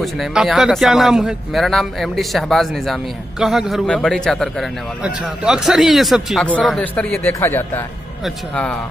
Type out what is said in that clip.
कुछ नहीं। मैं आपका क्या नाम है? मेरा नाम MD Shahbaz Nizami है। कहाँ घर हुआ? मैं बड़ी चादर का रहने वाला हूँ। अच्छा, तो अक्सर ही ये सब चीज अक्सर और बेशतर ये देखा जाता है। अच्छा। हाँ।